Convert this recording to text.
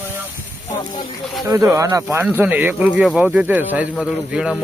તો મિત્રો, આના 501 રૂપિયા ભાવ થયો છે. સાઈઝમાં થોડુંક ઝીણા.